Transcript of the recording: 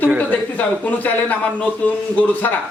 তুমি তো দেখতে চাও কোনো চ্যানেল আমার নতুন গরু ছাড়া।